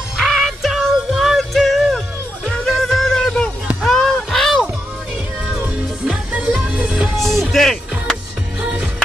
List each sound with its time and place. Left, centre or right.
0.2 s music: centre
2.4 s music: centre
5.6 s music: right
7.2 s music: centre
8.5 s music: right